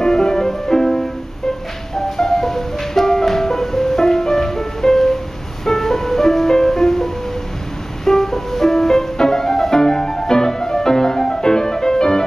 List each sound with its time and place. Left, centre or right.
0.0 s music: centre
2.0 s music: centre